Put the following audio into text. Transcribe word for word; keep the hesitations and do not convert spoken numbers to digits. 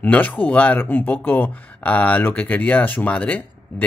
¿No es jugar un poco a lo que quería su madre?